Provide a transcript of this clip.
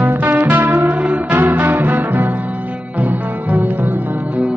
(no speech)